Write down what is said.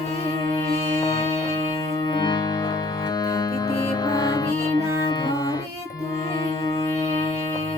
থাকিতে পারি না ঘরেতে।